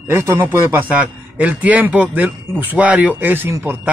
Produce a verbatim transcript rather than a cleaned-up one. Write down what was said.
Esto no puede pasar. El tiempo del usuario es importante.